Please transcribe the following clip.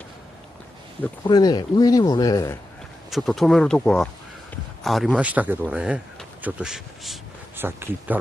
で、これね、上にもね、ちょっと止めるとこはありましたけどね、ちょっとさっき言った。